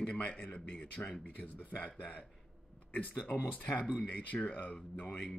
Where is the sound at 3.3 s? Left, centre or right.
Left.